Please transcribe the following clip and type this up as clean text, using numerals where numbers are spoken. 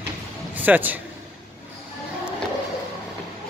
सच।